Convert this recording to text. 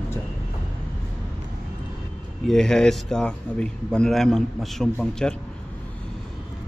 ये है इसका अभी बन रहा है मशरूम पंक्चर।